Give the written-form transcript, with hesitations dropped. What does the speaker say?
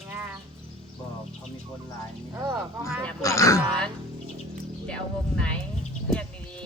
บอกเขามีคนหลาย เออเขาห้าม อย่าไปก่อน จะเอาวงไหนเรียกดี